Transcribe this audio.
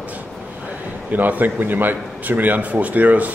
You know, I think when you make too many unforced errors,